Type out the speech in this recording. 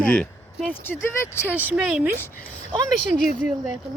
Mescidi ve çeşmeymiş. 15. yüzyılda yapılmış.